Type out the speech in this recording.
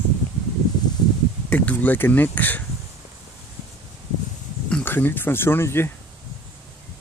Ik doe lekker niks. Ik geniet van het zonnetje.